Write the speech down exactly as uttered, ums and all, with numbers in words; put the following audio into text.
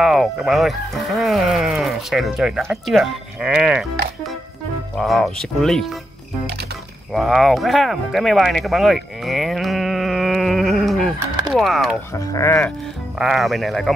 Wow, các bạn ơi, xe đồ chơi đã chưa? Wow, xe cu li. Wow, một cái máy bay này các bạn ơi. Wow, wow, bên này lại có.